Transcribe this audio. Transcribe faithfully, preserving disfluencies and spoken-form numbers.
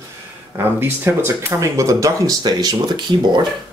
Um, these tablets are coming with a docking station, with a keyboard.